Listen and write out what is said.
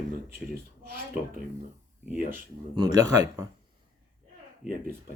Именно через что-то именно. Я ж именно Ну, для хайпа. Я без понятия.